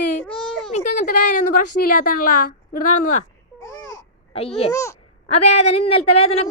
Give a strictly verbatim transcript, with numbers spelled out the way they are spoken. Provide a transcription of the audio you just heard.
നിനക്ക് അങ്ങനത്തെ വേദന ഒന്നും പ്രശ്നമില്ലാത്താണല്ലോ. ഇങ്ങോട്ട് നടന്നു വാ. അയ്യേ, ആ വേദന ഇന്നലത്തെ വേദന.